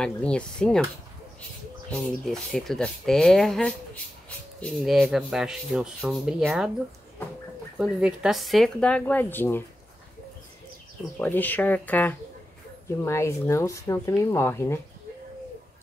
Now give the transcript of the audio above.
Aguinha assim, ó. Pra umedecer toda a terra. E leve abaixo de um sombreado. Quando vê que tá seco, dá aguadinha. Não pode encharcar demais não, senão também morre, né?